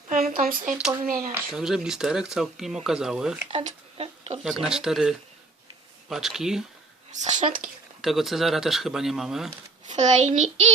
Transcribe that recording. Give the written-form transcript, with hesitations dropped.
Możemy tam sobie powymieniać. Także blisterek całkiem okazały. A Jak na cztery paczki. Saszetki. Tego Cezara też chyba nie mamy. Fellaini.